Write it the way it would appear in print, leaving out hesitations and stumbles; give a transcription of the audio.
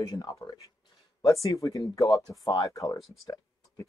Operation. Let's see if we can go up to 5 colors instead.